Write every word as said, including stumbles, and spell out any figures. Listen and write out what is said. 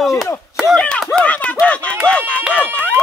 Chino, chino, chino.